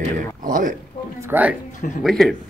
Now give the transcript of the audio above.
I love it. It's great. Wicked.